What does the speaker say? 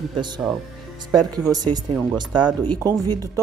Pessoal, espero que vocês tenham gostado e convido